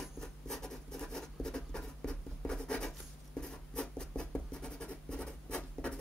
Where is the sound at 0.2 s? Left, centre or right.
Centre.